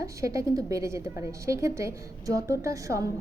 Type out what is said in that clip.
সেটা কিন্তু বেড়ে যেতে পারে। সেক্ষেত্রে যতটা সম্ভব।